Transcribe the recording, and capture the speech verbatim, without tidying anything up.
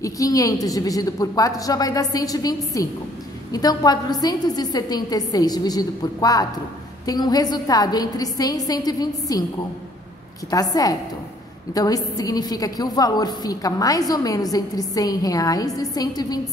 E quinhentos dividido por quatro já vai dar cento e vinte e cinco. Então, quatrocentos e setenta e seis dividido por quatro tem um resultado entre cem e cento e vinte e cinco, que tá certo. Então, isso significa que o valor fica mais ou menos entre cem reais e cento e vinte e